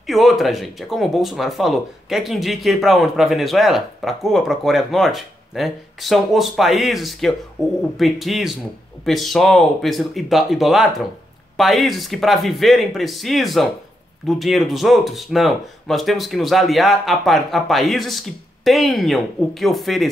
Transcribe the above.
E outra, gente, é como o Bolsonaro falou, quer que indique ele para onde? Para Venezuela? Para Cuba? Para Coreia do Norte? Né? Que são os países que o petismo, o PSOL, o PC idolatram? Países que para viverem precisam do dinheiro dos outros? Não, nós temos que nos aliar a países que tenham o que oferecer.